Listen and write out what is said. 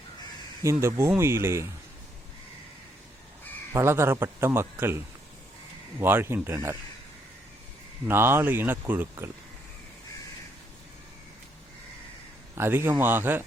இந்த பூமியிலே பலதரப்பட்ட மக்கள் வாழ்கின்றனர். 4 இனக்குழுக்கள் அதிகமாக.